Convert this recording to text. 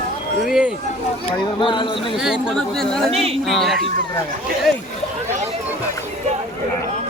இவர் மாதிரி ஆள் வந்து இங்கே சோப் போட்டு கொடுக்குறாங்க.